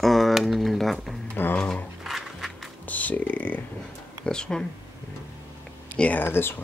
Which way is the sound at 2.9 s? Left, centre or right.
Left.